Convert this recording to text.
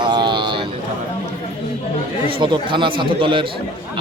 সদর থানা ছাত্র দলের।